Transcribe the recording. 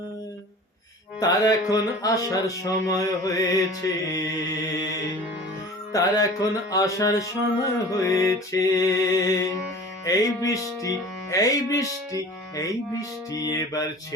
তার এখন আসার সময় হয়েছে, তার এখন আসার সময় হয়েছে। এই বৃষ্টি, এই বৃষ্টি, এই বৃষ্টি এবার।